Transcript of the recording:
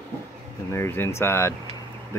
And there's inside the